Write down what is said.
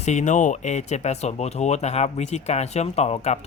Zino A780 Bluetooth นะครับ วิธีการเชื่อมต่อกับ